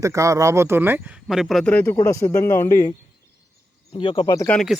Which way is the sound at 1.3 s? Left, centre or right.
Centre.